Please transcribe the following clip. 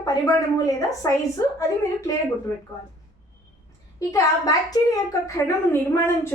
పరిమాణము లేదా సైజు, అది మీరు క్లియర్ గుర్తుపెట్టుకోవాలి. ఇక బ్యాక్టీరియా యొక్క కణము నిర్మాణం.